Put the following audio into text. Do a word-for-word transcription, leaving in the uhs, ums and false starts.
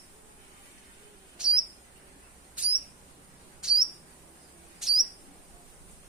(no speech)